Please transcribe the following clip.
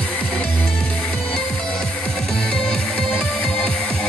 (no speech)